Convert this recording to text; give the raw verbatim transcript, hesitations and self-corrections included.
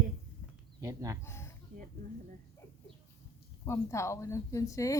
เฮ็ดนะ เฮ็ดมาเลย ความเถาไปเลยจนเซ่